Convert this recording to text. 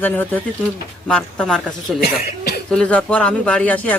জানি হতে হতে তুমি মার কাছে চলে যাও। চলে যাওয়ার পর আমি বাড়ি আসি।